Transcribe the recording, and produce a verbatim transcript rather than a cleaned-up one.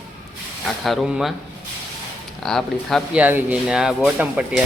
આખા રૂમમાં. આ આપણી થાપી આવી ગઈ ને આ બોટમ પટ્ટી.